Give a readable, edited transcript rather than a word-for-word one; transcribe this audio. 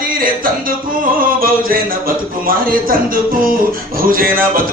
తీరే తందుకు, బహుజన బతుకు మారే తందుకు, బహుజన బతుకు.